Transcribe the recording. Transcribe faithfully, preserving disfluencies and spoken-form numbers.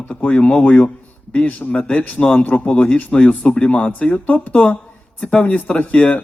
Такою мовою більш медично-антропологічною сублімацією. Тобто ці певні страхи.